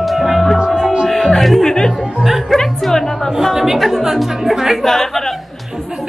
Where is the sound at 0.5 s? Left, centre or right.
Centre.